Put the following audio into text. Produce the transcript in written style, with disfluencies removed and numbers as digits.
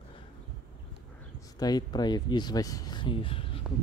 Стоит проект из